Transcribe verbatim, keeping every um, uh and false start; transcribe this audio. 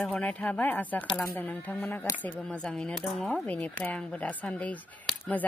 हरनाय थाबाय। आसा खालामदों नोंथांमोना गासैबो मोजाङैनो दङ। बेनिफ्राय आंबो दासान्दि मोजां।